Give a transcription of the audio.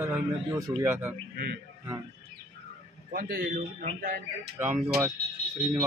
मैं बेहोश हो गया था। हाँ। कौन थे ये लोग? नाम क्या है इनके? रामद्वार, श्रीनिवास।